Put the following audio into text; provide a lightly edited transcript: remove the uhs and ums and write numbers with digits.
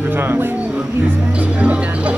When these guys are done.